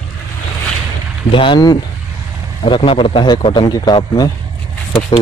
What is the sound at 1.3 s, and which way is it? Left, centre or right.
A man's voice, centre.